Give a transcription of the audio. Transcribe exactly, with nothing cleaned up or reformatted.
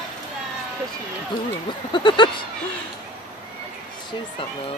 Boom. She's something else.